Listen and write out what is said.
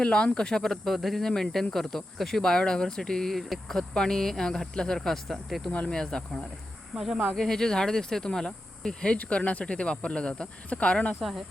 Lawn कशा पद्धतीने maintain करतो, कशी बायोडायव्हर्सिटी, एक खतपाणी घातल्यासारखं असतं, ते तुम्हाला मी आज दाखवणार आहे. माझ्या मागे हे जे झाड दिसतंय तुम्हाला, ते हेज करण्यासाठी ते वापरलं जातं. त्याचं कारण असं आहे.